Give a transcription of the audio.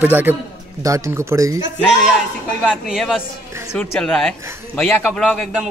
पे जाके डांट इनको पड़ेगी। नहीं भैया ऐसी कोई बात नहीं है, बस शूट चल रहा है। भैया का ब्लॉग एकदम।